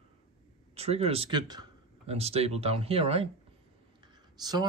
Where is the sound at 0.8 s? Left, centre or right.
Centre.